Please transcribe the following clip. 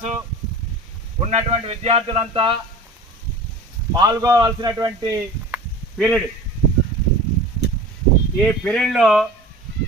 ఉన్నటువంటి విద్యార్థులంతా పాల్గొవాల్సినటువంటి పీరియడ్. ఈ పీరియడ్లో.